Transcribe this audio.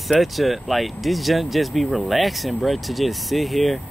Such a, like, this just be relaxing, bro, to just sit here.